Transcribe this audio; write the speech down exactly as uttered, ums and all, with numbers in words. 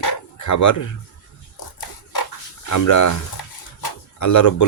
খাবার। আমরা আল্লাহ রব্বুল।